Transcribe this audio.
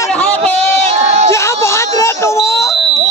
यहाँ पर क्या बात रे तुम।